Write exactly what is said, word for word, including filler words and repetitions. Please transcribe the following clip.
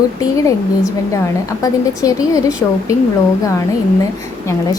കുട്ടിയുടെ എൻഗേജ്മെന്റ് ആണ്. അപ്പോൾ അതിന്റെ ചെറിയൊരു ഷോപ്പിംഗ് വ്ളോഗാണ് ഇന്ന് ഞങ്ങൾ.